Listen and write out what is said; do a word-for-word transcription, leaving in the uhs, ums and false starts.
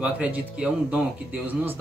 Eu acredito que é um dom que Deus nos dá.